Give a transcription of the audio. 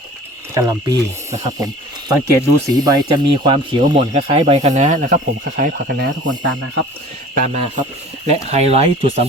กะหล่ำปีนะครับผมสังเกตดูสีใบจะมีความเขียวหม่นคล้ายๆใบคะน้านะครับผมคล้ายๆผักคะน้าทุกคนตามมาครับตามมาครับ และไฮไลท์จุดสำ